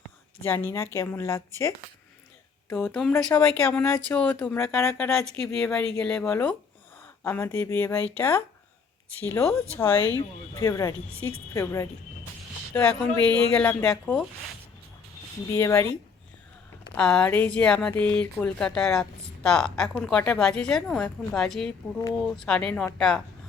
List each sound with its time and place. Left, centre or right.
0.4 s speech: centre
11.1 s a woman's voice: right
11.5 s speech: centre
15.5 s speech: centre
17.0 s speech: centre